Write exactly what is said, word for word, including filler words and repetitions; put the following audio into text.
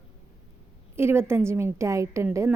ഇരുപത്തഞ്ച് മിനിറ്റ് ആയിട്ടുണ്ട്.